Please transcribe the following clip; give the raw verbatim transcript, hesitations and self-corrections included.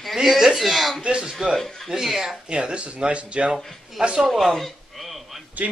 These, this is this is good. This Yeah. is yeah. This is nice and gentle. I saw um.